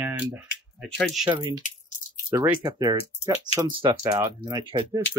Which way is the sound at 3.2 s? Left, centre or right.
Left.